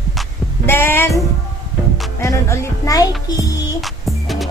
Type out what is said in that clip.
Then, meron ulit Nike.